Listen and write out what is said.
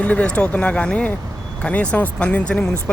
నీళ్ళు వేస్ట్ అవుతున్నా కానీ కనీసం స్పందించని మున్సిపల్.